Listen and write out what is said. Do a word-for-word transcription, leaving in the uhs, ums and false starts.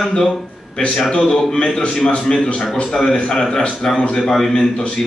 Pese a todo, metros y más metros a costa de dejar atrás tramos de pavimento sin